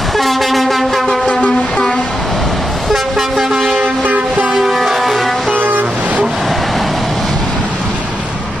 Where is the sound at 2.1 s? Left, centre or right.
Centre.